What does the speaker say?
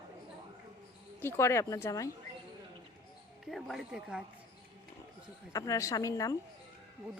কি করে আপনার জামাই? কে বাড়িতে কাজ, কিছু কাজ। আপনার স্বামীর নাম?